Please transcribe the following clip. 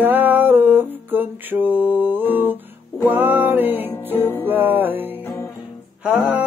Out of control, wanting to fly high.